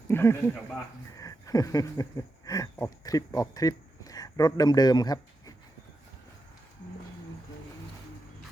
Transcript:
ขับเล่นแถวบ้าน ออกทริปออกทริป รถเดิมๆครับ